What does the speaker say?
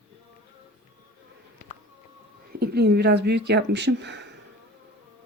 İpliğimi biraz büyük yapmışım.